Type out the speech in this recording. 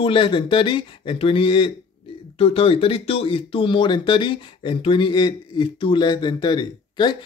Less than 30 and 28, sorry, 32 is 2 more than 30 and 28 is 2 less than 30. Okay,